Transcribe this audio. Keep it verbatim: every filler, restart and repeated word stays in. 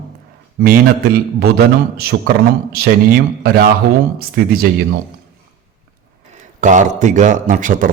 മീനത്തിൽ ബുധനും ശുക്രനും ശനിയും രാഹുവും സ്ഥിതി ചെയ്യുന്നു. കാർത്തിക നക്ഷത്ര.